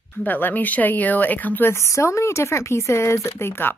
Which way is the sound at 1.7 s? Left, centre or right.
Left.